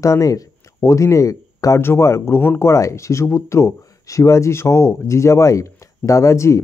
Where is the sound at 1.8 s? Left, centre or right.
Left.